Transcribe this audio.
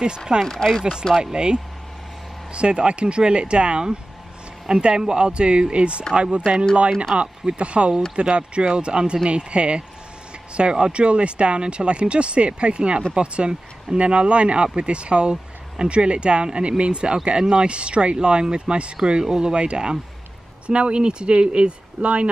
This plank over slightly so that I can drill it down, and then what I'll do is I will then line up with the hole that I've drilled underneath here. So I'll drill this down until I can just see it poking out the bottom, and then I'll line it up with this hole and drill it down, and it means that I'll get a nice straight line with my screw all the way down. So now what you need to do is line